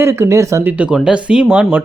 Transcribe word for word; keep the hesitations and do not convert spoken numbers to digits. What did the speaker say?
நேருக்கு நேர் சந்தித்துக் கொண்ட சீமான்.